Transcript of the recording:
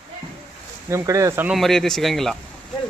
ನಿಮ್ಮ ಕಡೆ ಸಣ್ಣ ಮರ್ಯಾದೆ ಸಿಗಂಗಿಲ್ಲ.